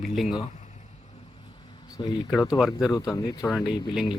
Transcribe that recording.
Building. So ఇక్కడ work జరుగుతుంది చూడండి ఈ బిల్డింగ్.